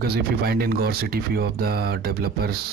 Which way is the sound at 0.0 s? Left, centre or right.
Right.